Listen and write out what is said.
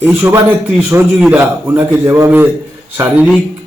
এই সভানেত্রী সহযোগীরা ওনাকে যেভাবে শারীরিক